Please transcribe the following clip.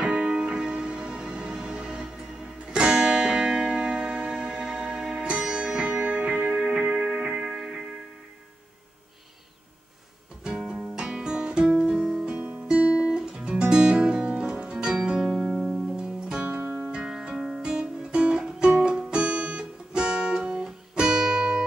(no speech)